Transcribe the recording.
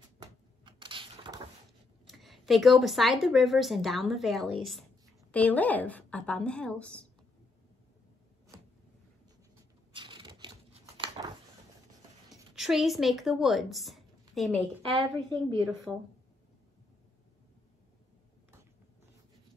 They go beside the rivers and down the valleys. They live up on the hills. Trees make the woods. They make everything beautiful.